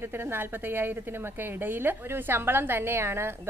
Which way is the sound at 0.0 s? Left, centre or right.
Right.